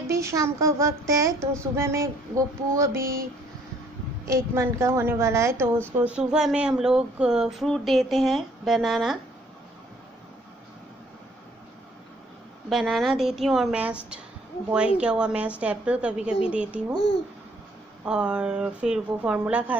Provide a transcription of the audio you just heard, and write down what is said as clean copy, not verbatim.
अभी शाम का वक्त है, तो सुबह में गोपू अभी 1 मंथ का होने वाला है, तो उसको सुबह में हम लोग फ्रूट देते हैं, बनाना देती हूँ और मैश्ड बॉईल किया हुआ मैश्ड एप्पल कभी कभी देती हूँ, और फिर वो फार्मूला खा।